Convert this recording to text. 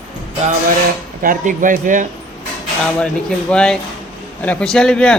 તો આ અમારે કાર્તિકભાઈ છે, આ અમારે નિખિલભાઈ અને ખુશાલીબેન.